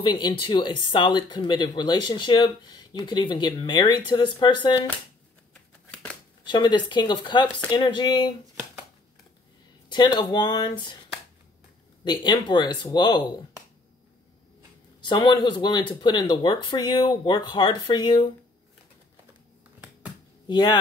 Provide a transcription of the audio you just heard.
Moving into a solid, committed relationship. You could even get married to this person. Show me this King of Cups energy. Ten of Wands. The Empress. Whoa. Someone who's willing to put in the work for you, work hard for you. Yeah.